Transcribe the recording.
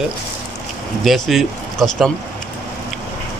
Desi custom.